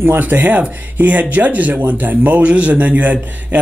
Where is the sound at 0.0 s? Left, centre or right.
Right.